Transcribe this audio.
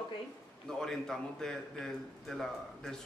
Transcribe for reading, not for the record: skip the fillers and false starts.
Nos orientamos del